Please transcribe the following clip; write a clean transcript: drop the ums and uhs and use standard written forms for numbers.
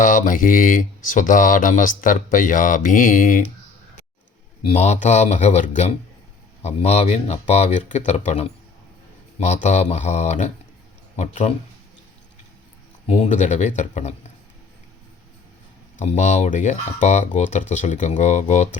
மகி ஸ்வதா நமஸ்தர்ப்பயாமி. மாதாமக வர்க்கம், அம்மாவின் அப்பாவிற்கு தர்ப்பணம். மாதாமகான மற்றும் 3 தடவை தர்ப்பணம். அம்மாவுடைய அப்பா கோத்திரத்தை சொல்லிக்கோங்க. கோத்திர.